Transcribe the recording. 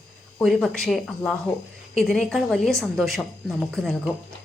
ഒരു പക്ഷേ അള്ളാഹു ഇതിനേക്കാൾ വലിയ സന്തോഷം നമുക്ക് നൽകും.